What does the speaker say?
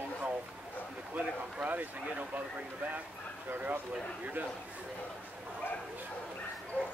Phone call from the clinic on Friday saying, yeah, don't bother bringing her back. She already ovulated. You're done.